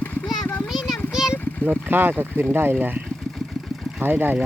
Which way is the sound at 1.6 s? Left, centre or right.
Right.